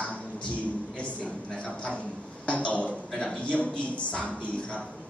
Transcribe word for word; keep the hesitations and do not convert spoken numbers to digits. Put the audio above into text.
ทีม เอส สิบ นะครับท่านได้ต่อระดับดีเยี่ยมอีก สาม ปีครับ